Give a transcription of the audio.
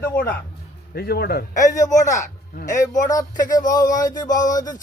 Border, এই যে border, এই যে বর্ডার, এই বর্ডার থেকে বাবা মাইতি।